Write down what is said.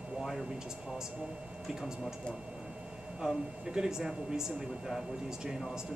Wide a reach as possible becomes much more important. A good example recently with that were these Jane Austen.